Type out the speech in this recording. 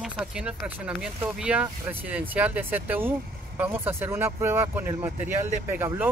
Estamos aquí en el fraccionamiento vía residencial de CTU. Vamos a hacer una prueba con el material de Pegablock.